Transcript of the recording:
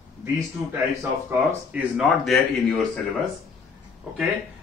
These two types of curves is not there in your syllabus. Okay.